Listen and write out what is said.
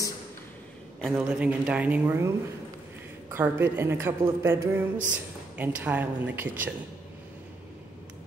And the living and dining room, carpet in a couple of bedrooms, and tile in the kitchen.